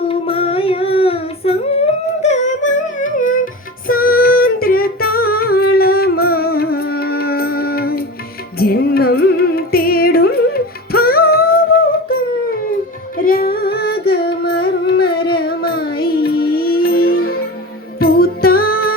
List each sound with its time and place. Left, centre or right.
0.1 s singing: left
2.2 s music: left